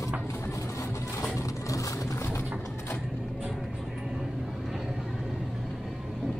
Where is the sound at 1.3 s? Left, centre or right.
Left.